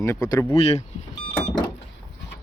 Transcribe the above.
Не потребує.